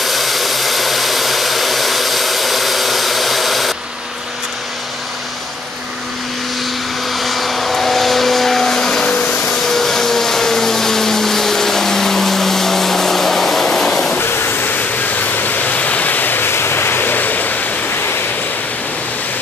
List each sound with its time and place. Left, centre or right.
0.0 s hair dryer: centre
7.1 s vehicle: centre
9.0 s vacuum cleaner: left
9.4 s vacuum cleaner: centre
14.2 s waterfall: left